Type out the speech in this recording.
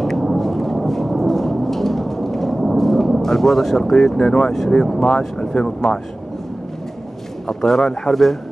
البويضة الشرقية 22/12/2012. الطيران الحربي.